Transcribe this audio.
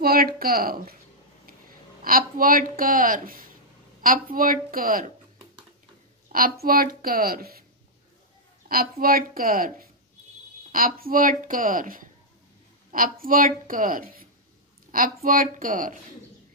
Upward curve, upward curve, upward curve, upward curve, upward curve, upward curve, upward curve, upward curve.